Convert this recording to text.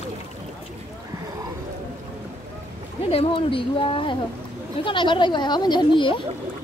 Niĩ ndĩ mũhũnu, ndiguaga heho. Kana ndĩraigua heho menye niĩ.